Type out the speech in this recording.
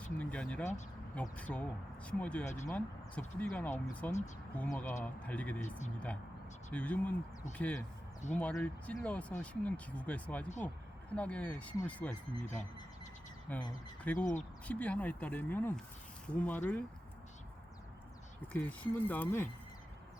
심는 게 아니라 옆으로 심어줘야지만 그래서 뿌리가 나오면서 고구마가 달리게 되어 있습니다. 요즘은 이렇게 고구마를 찔러서 심는 기구가 있어가지고 편하게 심을 수가 있습니다. 그리고 팁이 하나 있다면은 고구마를 이렇게 심은 다음에.